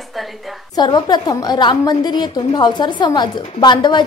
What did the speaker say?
सर्वप्रथम राम मंदिर येथून भावसार समाज बांधवाची.